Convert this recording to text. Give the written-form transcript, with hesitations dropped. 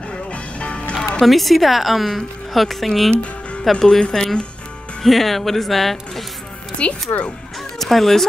Let me see that hook thingy, that blue thing. Yeah, what is that? It's see-through. It's by Liz.